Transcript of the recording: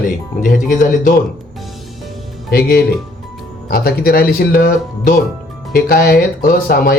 म्हणजे ह्याचे किती झाले? दोन. हे गेले. आता किती राहिले शिल्लक? दोन. हे काय आहेत? असामायिक.